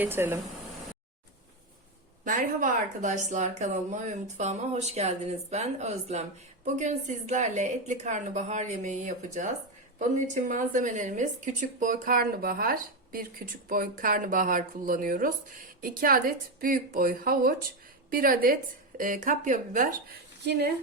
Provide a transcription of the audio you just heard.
Geçelim. Merhaba arkadaşlar, kanalıma ve mutfağıma hoş geldiniz. Ben Özlem. Bugün sizlerle etli karnabahar yemeği yapacağız. Bunun için malzemelerimiz küçük boy karnabahar, bir küçük boy karnabahar kullanıyoruz. 2 adet büyük boy havuç, 1 adet kapya biber, yine